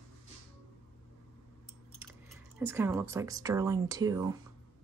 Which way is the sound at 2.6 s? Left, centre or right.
Centre.